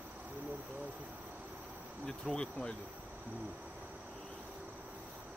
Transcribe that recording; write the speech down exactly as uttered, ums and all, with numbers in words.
이제 들어오겠구만, 이제. 물.